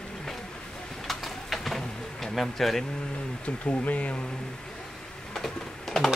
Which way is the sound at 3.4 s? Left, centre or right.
Left.